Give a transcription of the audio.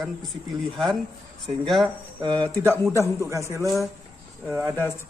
Besi pilihan sehingga tidak mudah untuk Gazelle ada.